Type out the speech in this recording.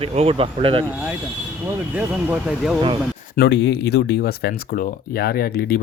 ಹೋಗ್ಬಿಟ್ಟು ಬಾ, ಒಳ್ಳೇದಾಗಲಿ. ಆಯ್ತು, ಹೋಗಿ ದೇವಸ್ಥಾನಕ್ಕೆ ಹೋಗ್ತಾ ಇದೆಯಾ, ಹೋಗಿ ಬನ್ನಿ. ನೋಡಿ, ಇದು ಡಿ ಬಾಸ್ ಫ್ಯಾನ್ಸ್ಗಳು. ಯಾರೇ ಆಗಲಿ ಡಿ.